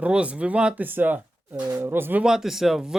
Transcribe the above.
розвиватися в.